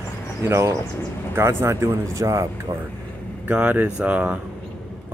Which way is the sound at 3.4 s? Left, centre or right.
Right.